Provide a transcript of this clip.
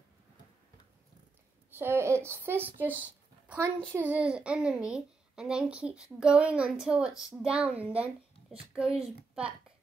So its fist just punches his enemy and then keeps going until it's down and then just goes back.